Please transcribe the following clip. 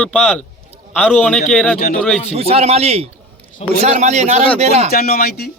পাল, আরও অনেকে এরা যুক্ত রয়েছে। তুষার মালি, নারায়ণ বেরা। 55 মাইতি।